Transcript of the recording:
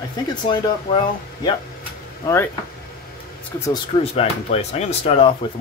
I think it's lined up well. Yep. All right. Let's get those screws back in place. I'm going to start off with